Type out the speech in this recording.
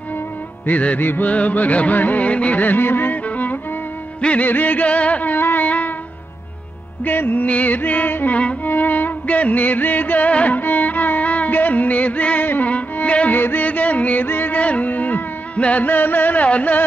రి రి బ గ ప ని ని ర ని రి ని రి గ గ ని రి గ ని రి గ గ ని రి గ ని రి గ ని రి గ న న న న.